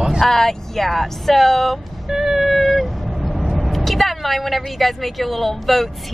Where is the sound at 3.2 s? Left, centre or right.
Centre.